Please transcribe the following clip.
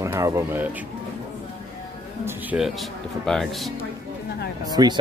Haribo merch. T-shirts, different bags. Three.